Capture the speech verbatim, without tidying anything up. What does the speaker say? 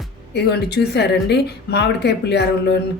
ఇదిగోండి చూసారండి, మామిడికాయ పులిహారంలో.